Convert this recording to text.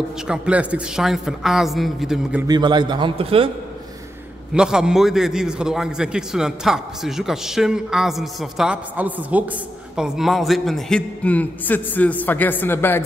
נישט קיין פלעסטיק, ס'איז שיין פון אייזן ווי מען לייגט די האנטוכער. נאך א מורא'דיגע idea וואס איך האב דא איינגעזען, קוקטס פון טאפ, ס'איז נישטא קיין שום אייזן וואס איז אויף טאפ, אלעס איז hooks, ווייל נארמאל זעט מען היטן, ציצית, פארגעסענע bags.